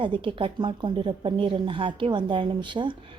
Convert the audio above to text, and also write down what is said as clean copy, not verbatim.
ಅದಕ್ಕೆ ಕಟ್ ಮಾಡ್ಕೊಂಡಿರೋ ಪನ್ನೀರನ್ನು ಹಾಕಿ 1-2 ನಿಮಿಷ.